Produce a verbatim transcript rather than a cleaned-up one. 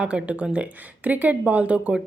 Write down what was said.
ఆకట్టుకుంది. క్రికెట్ బాల్తో కొట్టే.